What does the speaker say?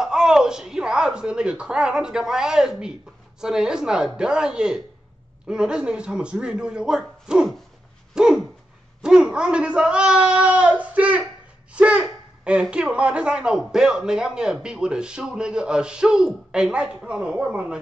Oh, shit. You know, obviously a nigga crying. I just got my ass beat. So then it's not done yet. You know, this nigga's talking about, so you ain't doing your work. Boom, boom, boom. I'm in this, oh, shit, shit. And keep in mind, this ain't no belt, nigga. I'm getting beat with a shoe, nigga. A shoe. A Nike. Hold on, where my Nike?